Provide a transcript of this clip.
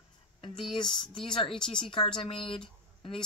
And these are ATC cards I made, and these